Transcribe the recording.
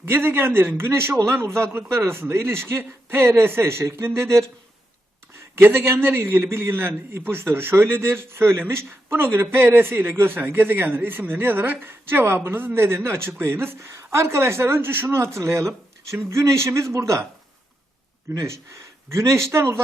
Gezegenlerin güneşe olan uzaklıklar arasında ilişki PRS şeklindedir. Gezegenlerle ilgili bilgilerin ipuçları şöyledir, söylemiş. Buna göre PRS ile gösteren gezegenlerin isimlerini yazarak cevabınızın nedenini açıklayınız. Arkadaşlar önce şunu hatırlayalım. Şimdi güneşimiz burada. Güneş. Güneşten uzak.